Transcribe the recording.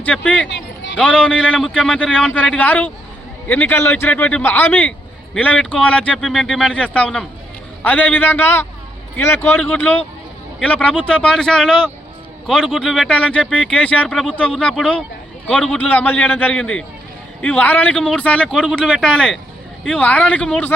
చెప్పి గౌరవనీయులైన ముఖ్యమంత్రి రేవంత్ రెడ్డి గారు ఎన్నికల్లో ఇచ్చినటువంటి హామీ నిలబెట్టుకోవాలని చెప్పి మేము డిమాండ్ చేస్తూ ఉన్నాం. అదేవిధంగా ఇలా కోడిగుడ్లు, ఇలా ప్రభుత్వ పాఠశాలలో కోడిగుడ్లు పెట్టాలని చెప్పి కేసీఆర్ ప్రభుత్వం ఉన్నప్పుడు కోడిగుడ్లు అమలు చేయడం జరిగింది. ఈ వారానికి 3 సార్లు కోడిగుడ్లు పెట్టాలి. ఈ వారానికి 3 సార్లు.